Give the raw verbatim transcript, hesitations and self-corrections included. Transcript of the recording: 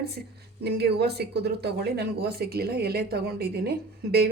ನಿಮಗೆ ಹೂವು ಸಿಕ್ಕಿದ್ರು ತೊಗೊಳ್ಳಿ, ನನಗೆ ಹೂವು ಸಿಕ್ಕಲಿಲ್ಲ, ಎಲೆ ತೊಗೊಂಡಿದ್ದೀನಿ. ಬೇವಿನ.